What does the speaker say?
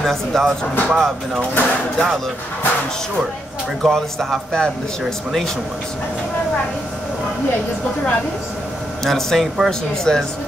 That's $1.25 and I only have $1, I'm short, regardless of how fabulous your explanation was. Yeah, just go to Robbie's. Now the same person who says,